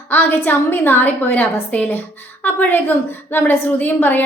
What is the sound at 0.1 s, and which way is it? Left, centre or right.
A woman's voice, left.